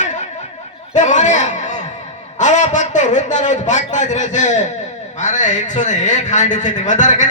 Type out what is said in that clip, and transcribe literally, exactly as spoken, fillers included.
તે મારે આવા પાક તો રોજના રોજ પાકતા જ રહેશે. મારે એકસો ને એક હાંડ છે, તે વધારે.